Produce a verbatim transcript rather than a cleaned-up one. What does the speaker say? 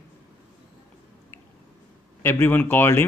Everyone called him.